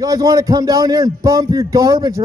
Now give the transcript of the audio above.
You guys want to come down here and bump your garbage?